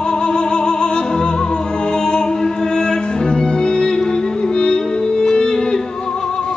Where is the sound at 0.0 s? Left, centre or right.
Centre.